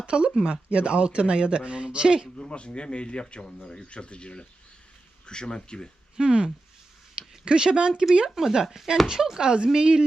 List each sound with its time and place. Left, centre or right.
0.0 s speech: right
2.3 s speech: left
6.1 s speech: centre
8.4 s speech: centre